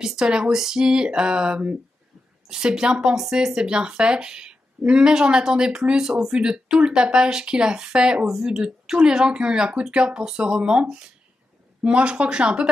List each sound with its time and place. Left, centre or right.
0.0 s speech: centre